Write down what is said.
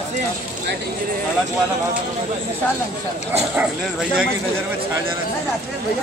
सड़क वाला भाषण। अखिलेश भैया की नजर में छा जाना।